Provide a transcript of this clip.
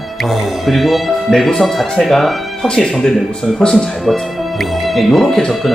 그리고 내구성 자체가 확실히 성대 내구성이 훨씬 잘 버텨요. 이렇게 접근을.